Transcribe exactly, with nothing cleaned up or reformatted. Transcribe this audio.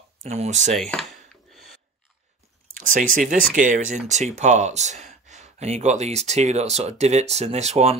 And we'll see. So you see this gear is in two parts, and you've got these two little sort of divots in this one.